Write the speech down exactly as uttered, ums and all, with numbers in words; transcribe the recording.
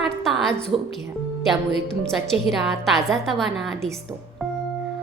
आठ तास झोप घ्या, त्यामुळे तुमचा चेहरा ताजातवाना दिसतो.